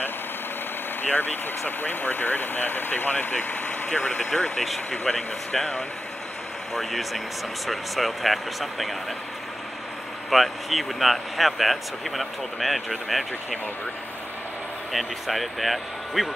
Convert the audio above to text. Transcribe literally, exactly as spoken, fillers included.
The R V kicks up way more dirt, and that if they wanted to get rid of the dirt, they should be wetting this down or using some sort of Soiltac or something on it. But he would not have that, so he went up and told the manager. The manager came over and decided that we were